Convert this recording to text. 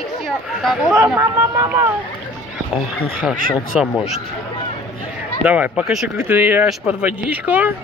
Мама, мама, мама. О, ну хорошо, он сам может. Давай, покажи, как ты ныряешь под водичку.